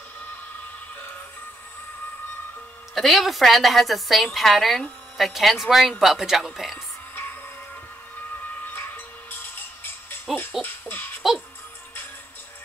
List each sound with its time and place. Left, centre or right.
2.9 s a woman's voice: centre
8.6 s music: left
10.3 s a woman's voice: centre
10.6 s hoot: left